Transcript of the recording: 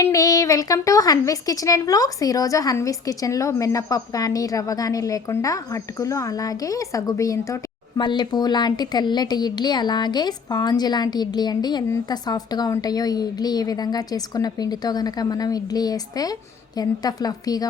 అండి, welcome to Hanvi's kitchen and blogs. ఈరోజు హన్వీస్ కిచెన్లో మినపప్పు కానీ రవ్వ కానీ లేకుండా అటుకులు అలాగే సగ్గుబియ్యంతో మల్లెపువ్వు లాంటి తెల్లటి ఇడ్లీ అలాగే స్పాంజ్ లాంటి ఇడ్లీ అండి. ఎంత సాఫ్ట్గా ఉంటాయో ఈ ఇడ్లీ. ఈ విధంగా చేసుకున్న పిండితో కనుక మనం ఇడ్లీ వేస్తే ఎంత ఫ్లఫీగా